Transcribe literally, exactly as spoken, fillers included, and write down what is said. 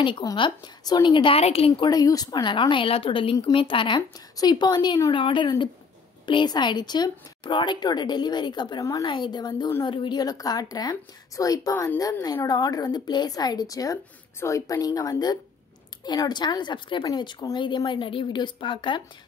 பண்ணிக்கோங்க. ஸோ நீங்கள் direct link கூட யூஸ் பண்ணலாம். நான் எல்லாத்தோட லிங்க்குமே தரேன். ஸோ இப்போ வந்து என்னோடய ஆர்டர் வந்து ப்ளேஸ் ஆகிடுச்சு. ப்ராடக்டோட டெலிவரிக்கு அப்புறமா நான் இதை வந்து இன்னொரு வீடியோவில் காட்டுறேன். ஸோ இப்போ வந்து என்னோடய ஆர்டர் வந்து ப்ளேஸ் ஆகிடுச்சு. ஸோ இப்போ நீங்கள் வந்து என்னோடய சேனலை சப்ஸ்கிரைப் பண்ணி வச்சுக்கோங்க, இதே மாதிரி நிறைய வீடியோஸ் பார்க்க.